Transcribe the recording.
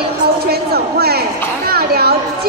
洪拳总会大寮。